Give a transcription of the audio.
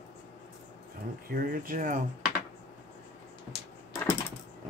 Don't cure your gel.